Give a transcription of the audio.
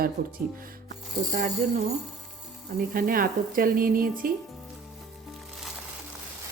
করছি। তো তার জন্য আমি এখানে আতপ চাল নিয়ে নিয়েছি।